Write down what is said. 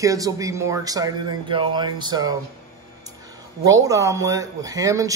Kids will be more excited and going. So rolled omelet with ham and